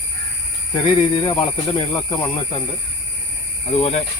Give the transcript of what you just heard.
ചെറിയ രീതിയിൽ വളത്തിന്റെ മേളിലൊക്കെ മണ്ണിട്ടുണ്ട്. അതുപോലെ.